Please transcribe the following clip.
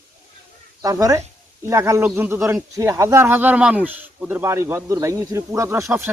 তারপরে এলাকার লোকজন তো ধরেন সে হাজার হাজার মানুষ, ওদের বাড়ি ঘর দূর ভেঙে ছিল পুরা পুরা সব শেষ।